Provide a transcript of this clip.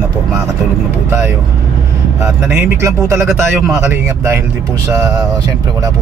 Na po, makakatulog na po tayo. At nanahimik lang po talaga tayo, mga kalingap, dahil di po sa, siyempre wala po.